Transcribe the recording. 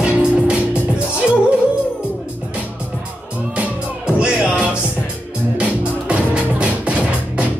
Playoffs.